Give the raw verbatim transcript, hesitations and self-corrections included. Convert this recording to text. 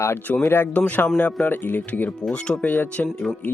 আর জমির একদম সামনে আপনার ইলেকট্রিকের পোস্টও পেয়ে যাচ্ছেন এবং।